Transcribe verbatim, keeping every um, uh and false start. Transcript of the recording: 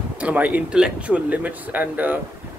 My intellectual limits and uh,